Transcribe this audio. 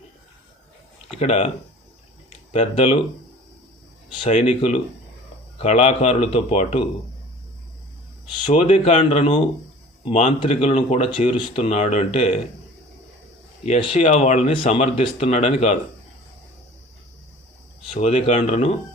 ఇక్కడ పెద్దలు, సైనికులు, కళాకారులతో పాటు సోదెకాండ్రను, మాంత్రికులను కూడా చేరుస్తున్నాడు. అంటే యెషయా వాళ్ళని సమర్థిస్తున్నాడని కాదు. సోదెకాండ్రను,